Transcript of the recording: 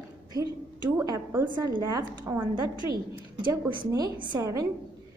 फिर 2 apples are left on the tree. जब उसने 7